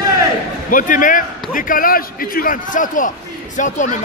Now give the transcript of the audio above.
Monte tes mains, décalage et tu rentres. C'est à toi. C'est à toi maintenant.